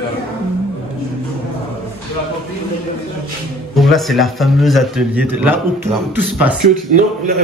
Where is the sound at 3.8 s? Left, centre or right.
Centre.